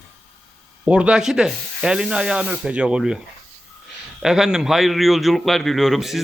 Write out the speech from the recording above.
Oradaki de elini ayağını öpecek oluyor. Efendim hayırlı yolculuklar diliyorum. Siz